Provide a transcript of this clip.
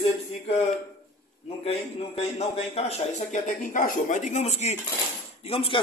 Ele fica, não quer encaixar. Isso aqui até que encaixou, mas digamos que